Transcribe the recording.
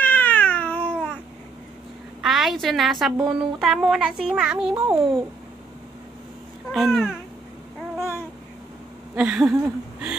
Ay, sinasabunutan mo na si mami mo. Ano?